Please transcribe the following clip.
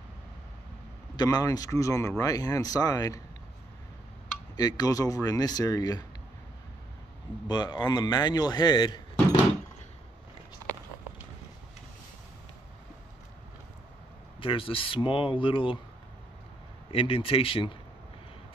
The mounting screws on the right hand side, it goes over in this area, but on the manual head, there's this small little indentation.